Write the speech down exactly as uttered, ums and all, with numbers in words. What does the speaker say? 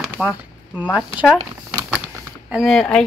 Ma- matcha. And then I